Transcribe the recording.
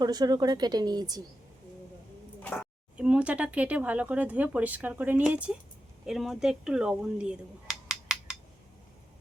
সরু সরু করে কেটে নিয়েছি। মোচাটা কেটে ভালো করে ধুয়ে পরিষ্কার করে নিয়েছি। এর মধ্যে একটু লবণ দিয়ে দেবো।